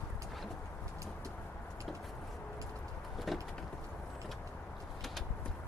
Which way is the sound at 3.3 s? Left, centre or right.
Centre.